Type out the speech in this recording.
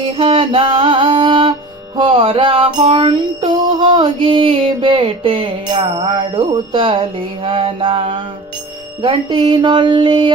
ಹೊರ ಹೊಂಟು ಹೋಗಿ ಬೇಟೆಯಾಡುತ್ತಲಿಹನ. ಗಂಟಿನೊಲ್ಲಿಯ.